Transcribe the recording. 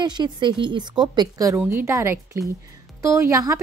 से ही इसको पिक करूँगी डायरेक्टली। तो यहाँ पे।